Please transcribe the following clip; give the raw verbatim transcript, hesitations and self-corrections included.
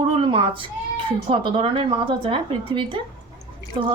কুরুল মাছ, কত ধরনের মাছ আছে হ্যাঁ পৃথিবীতে। তো।